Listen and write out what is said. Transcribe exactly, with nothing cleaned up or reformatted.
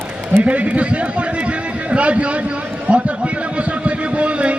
এখানে কিন্তু সেভ করে দিয়েছেন রাজু, অর্থাৎ তিন নম্বর শট থেকে গোল নেই।